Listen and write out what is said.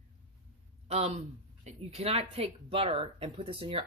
You cannot take butter and put this in your